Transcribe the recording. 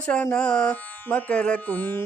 Makar.